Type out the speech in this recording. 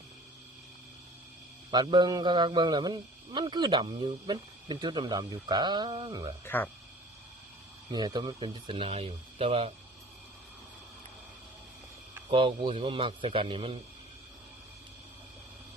บาดเบิ่งก็เบิ่งแล้วมันคือดำอยู่ มันเป็นจุดดำๆอยู่กลางว่ะ ครับ เนี่ยแต่มันเป็นปริศนาอยู่ แต่ว่า ก็ผู้ที่ว่ามักสกันนี่มัน